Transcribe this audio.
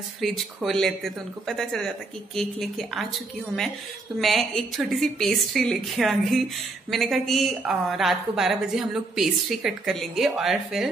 Fridge खोल लेते तो उनको पता चल जाता कि केक लेके आ चुकी हूँ मैं। तो मैं एक छोटी सी पेस्ट्री लेके आ गई। मैंने कहा कि रात को 12 बजे हम लोग पेस्ट्री कट कर लेंगे और फिर।